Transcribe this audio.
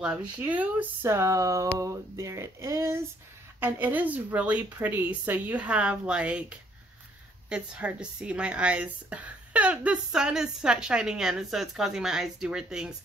Loves You. So there it is. And it is really pretty. So you have like, it's hard to see, my eyes. The sun is shining in, and so it's causing my eyes to do weird things.